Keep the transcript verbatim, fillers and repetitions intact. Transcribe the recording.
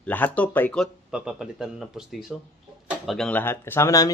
Lahat to, paikot, papapalitan ng pustiso. Bagang lahat. Kasama namin.